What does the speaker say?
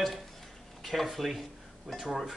Carefully withdraw it.